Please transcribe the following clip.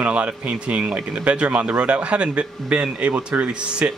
A lot of painting like in the bedroom, on the road. I haven't been able to really sit